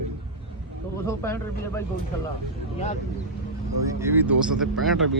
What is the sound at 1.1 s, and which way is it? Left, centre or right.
Speech, centre.